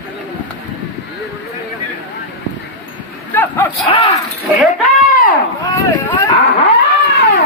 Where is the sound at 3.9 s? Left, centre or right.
Left.